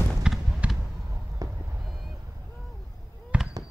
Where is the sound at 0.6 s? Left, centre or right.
Centre.